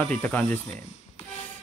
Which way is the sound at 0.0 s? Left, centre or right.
Centre.